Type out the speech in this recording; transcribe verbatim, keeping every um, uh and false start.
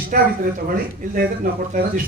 ಇಷ್ಟವಿದ್ದರೆ ತಗೊಳ್ಳಿ, ಇಲ್ಲದೆ ಇದ್ರೆ ನಾವು ಕೊಡ್ತಾ ಇರೋದು ಇಷ್ಟು.